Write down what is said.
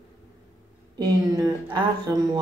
Une armoire.